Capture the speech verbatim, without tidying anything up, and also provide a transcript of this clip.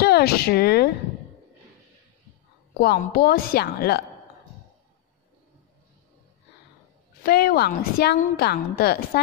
这时，广播响了，飞往香港的三。